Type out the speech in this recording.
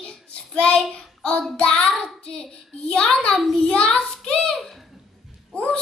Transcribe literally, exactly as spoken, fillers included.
Swej odarty Jana Miazgi?